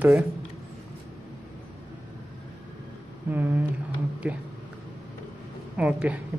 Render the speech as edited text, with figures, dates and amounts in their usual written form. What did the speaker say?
Okay okay.